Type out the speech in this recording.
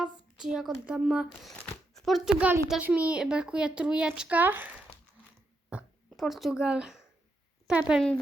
Czy jak on tam ma. W Portugalii też mi brakuje trójeczka. Portugal. Pepe mi.